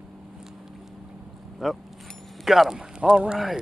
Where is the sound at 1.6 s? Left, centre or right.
Centre.